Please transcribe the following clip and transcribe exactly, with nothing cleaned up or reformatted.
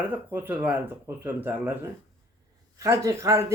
Vardı, kutu vardı, kutunun tarlası. Hacı kardeş.